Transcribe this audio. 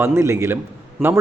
വന്നില്ലെങ്കിലും നമ്മുടെ